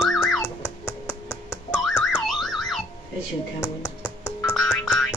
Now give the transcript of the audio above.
彼伤忝阮。